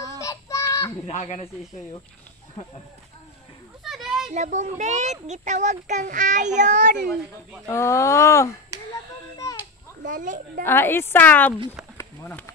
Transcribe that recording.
Binaga na si Isoy oh. Labumbit, gitawag kang ayon. Oh. Dali daw. Ah, isab. Muna.